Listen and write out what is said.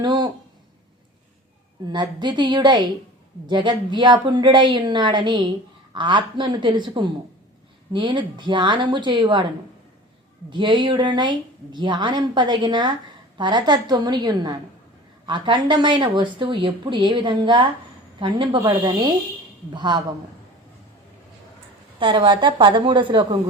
నద్వితీయుడై జగద్వ్యాపుండుడై ఉన్నాడని ఆత్మను తెలుసుకుమ్ము. నేను ధ్యానము చేయువాడను, ధ్యేయుడనై ధ్యానింపదగిన పరతత్వముని ఉన్నాను. అఖండమైన వస్తువు ఎప్పుడు ఏ విధంగా ఖండింపబడదని భావము. తర్వాత 13వ శ్లోకం.